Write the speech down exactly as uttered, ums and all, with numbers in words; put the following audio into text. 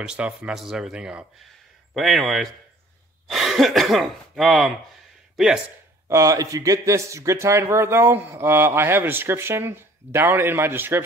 And stuff messes everything up. But anyways, um, but yes, uh, if you get this grid tie inverter though, uh, I have a description down in my description.